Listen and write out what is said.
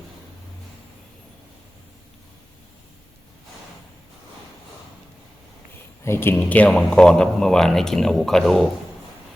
ให้กินแก้วมังกรครับเมื่อวานให้กินอะโวคาโด